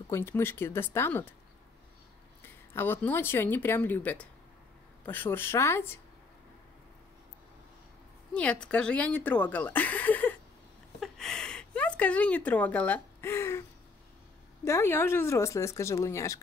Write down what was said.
Какой-нибудь мышки достанут. А вот ночью они прям любят пошуршать. Нет, скажи, я не трогала. Я, скажи, не трогала. Да, я уже взрослая, скажи, Луняшка.